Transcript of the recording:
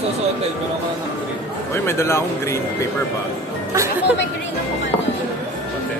Susuotin, pero ako ng green. Uy, may dala akong green paper bag. Ako may green ako ano.